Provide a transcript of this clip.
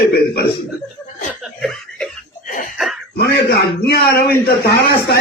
అయిపోయింది పరిస్థితి. మన యొక్క అజ్ఞానం ఇంత తారాస్థాయి.